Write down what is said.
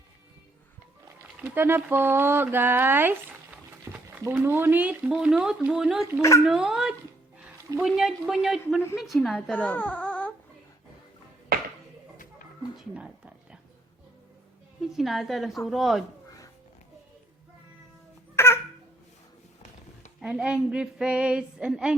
Ito na po, guys. Bununit, bunot, bunot, bunot. Bunot, bunot, bunot. May chinata raw. May chinata. May chinata na surod. An angry face, an angry